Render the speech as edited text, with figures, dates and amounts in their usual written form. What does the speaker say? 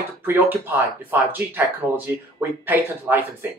To preoccupy the 5G technology with patent licensing.